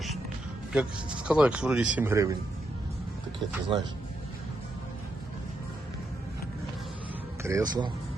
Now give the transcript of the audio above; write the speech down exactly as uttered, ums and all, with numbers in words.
Як сказав, як вроде сім гривень. Таке, ти знаєш. Кресло.